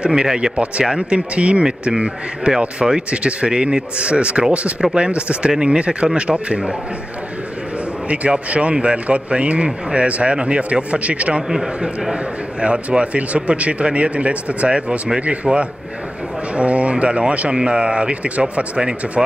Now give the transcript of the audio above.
Wir haben einen Patienten im Team mit dem Beat Feuz. Ist das für ihn jetzt ein grosses Problem, dass das Training nicht stattfinden konnte? Ich glaube schon, weil gerade bei ihm, er ist heuer noch nie auf die Abfahrtski gestanden. Er hat zwar viel Super-G trainiert in letzter Zeit, was möglich war, und allein schon ein richtiges Abfahrtstraining zuvor.